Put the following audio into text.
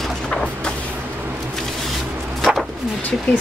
Two-piece.